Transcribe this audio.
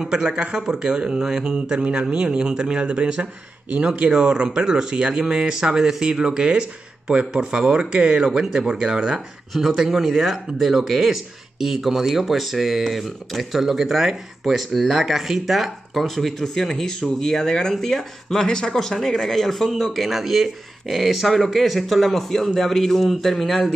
Romper la caja porque no es un terminal mío ni es un terminal de prensa y no quiero romperlo. Si alguien me sabe decir lo que es, pues por favor que lo cuente, porque la verdad no tengo ni idea de lo que es. Y como digo, pues esto es lo que trae, pues la cajita con sus instrucciones y su guía de garantía, más esa cosa negra que hay al fondo que nadie sabe lo que es. Esto es la emoción de abrir un terminal.